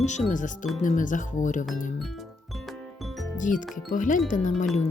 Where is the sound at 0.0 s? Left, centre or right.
Left.